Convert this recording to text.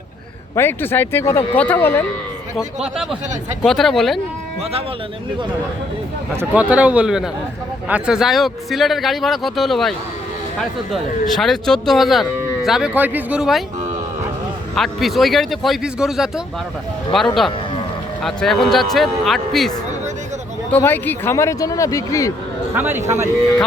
ভাই একটু সাইড থেকে কথা কথা বলেন, কথাটা বলেন। আচ্ছা, কথাটাও বলবে না। আচ্ছা যাই হোক, সিলেটের গাড়ি ভাড়া কত হলো ভাই? 14,500। 14,500। যাবে কয় পিস গরু ভাই? 8 পিস। ওই গাড়িতে কয় পিস গরু যেত? 12টা। 12টা। আচ্ছা, এখন যাচ্ছে 8 পিস। তো ভাই কি খামারের জন্য না বিক্রি? খামারি, খামারি।